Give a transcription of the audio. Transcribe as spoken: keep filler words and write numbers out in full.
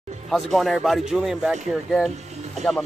How's it going, everybody? Julian back here again. I got my